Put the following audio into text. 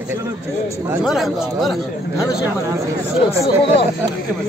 مرحبا مرحبا.